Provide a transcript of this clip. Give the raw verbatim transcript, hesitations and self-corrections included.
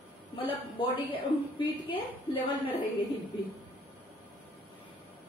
मतलब बॉडी के पीठ के लेवल में रहेंगे हिप भी।